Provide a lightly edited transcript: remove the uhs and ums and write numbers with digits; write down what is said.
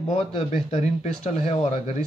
बहुत बेहतरीन पिस्टल है और अगर।